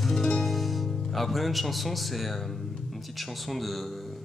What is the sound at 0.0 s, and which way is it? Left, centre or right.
Music, centre.